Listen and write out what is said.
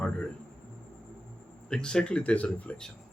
आढळेल. एक्झॅक्टली तेच रिफ्लेक्शन.